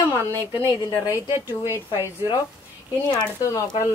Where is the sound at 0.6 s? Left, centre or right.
Left.